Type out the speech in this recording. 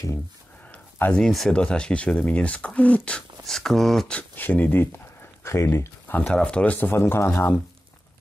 از این صدا تشکیل شده. می‌گن skrrt skrrt. شنیدید؟ خیلی هم طرفدار استفاده می‌کنن هم.